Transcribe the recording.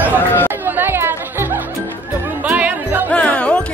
Belum bayar. Udah belum bayar. Nah, oke.